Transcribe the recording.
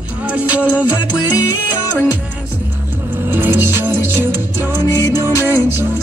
Heart full of equity, you're an asset. Make sure that you don't need no mention.